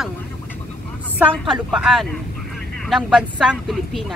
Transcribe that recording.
Sangkalupaan ng bansang Pilipinas.